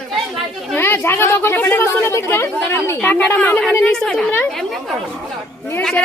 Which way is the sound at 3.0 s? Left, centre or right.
Left.